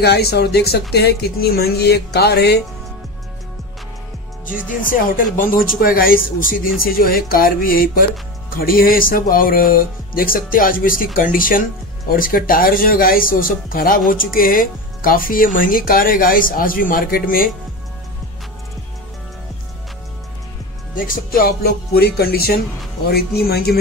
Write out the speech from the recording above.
Guys. और देख सकते हैं कितनी महंगी एक कार है। जिस दिन से होटल बंद हो चुका है गाइस उसी दिन से जो है कार भी यहीं पर खड़ी है सब। और देख सकते हैं आज भी इसकी कंडीशन और इसके टायर जो है गाइस वो सब खराब हो चुके हैं। काफी ये महंगी कार है गाइस आज भी मार्केट में। देख सकते हो आप लोग पूरी कंडीशन और इतनी महंगी।